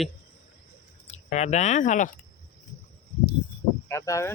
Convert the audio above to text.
Radha, હાલો. રાધા આવે.